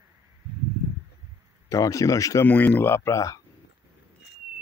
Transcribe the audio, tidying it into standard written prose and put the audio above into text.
Então aqui nós estamos indo lá para